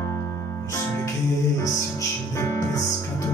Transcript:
Un sole che si uccide il pescatore.